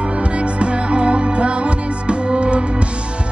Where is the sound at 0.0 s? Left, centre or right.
Right.